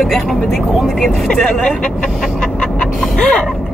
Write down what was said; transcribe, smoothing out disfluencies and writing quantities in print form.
Ook echt met mijn dikke onderkin te vertellen.